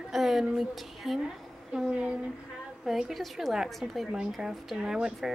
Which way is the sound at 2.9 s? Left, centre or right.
Centre.